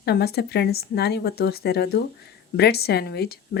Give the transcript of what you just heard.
ನಮಸ್ತೆ ಫ್ರೆಂಡ್ಸ್, ನಾನಿವತ್ತು ತೋರಿಸ್ತಾ ಇರೋದು ಬ್ರೆಡ್ ಸ್ಯಾಂಡ್ವಿಚ್.